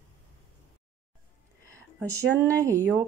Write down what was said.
Asianne hiyo.